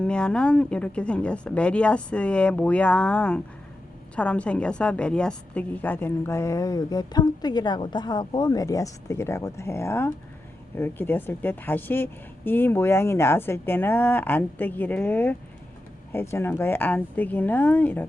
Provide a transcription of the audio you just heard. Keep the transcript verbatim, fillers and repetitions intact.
면은 이렇게 생겨서 메리야스의 모양처럼 생겨서 메리야스 뜨기가 되는 거예요. 이게 평뜨기라고도 하고 메리야스 뜨기라고도 해요. 이렇게 됐을 때 다시 이 모양이 나왔을 때는 안뜨기를 해주는 거예요. 안뜨기는 이렇게.